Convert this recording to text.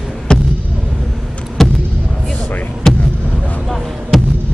สวย